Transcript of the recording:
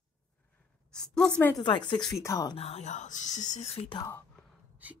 Little Samantha's like 6 feet tall now, y'all. She's just 6 feet tall.